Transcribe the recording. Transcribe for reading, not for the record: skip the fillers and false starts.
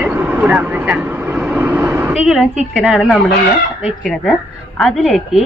കൂടാൻ കേട്ടോ. 8 കിലോ ചിക്കനാണ് നമ്മളിന്ന് വെക്കുന്നത്. അതിലേക്ക്